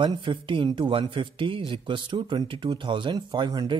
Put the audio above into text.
150 into 150 is equals to 22,500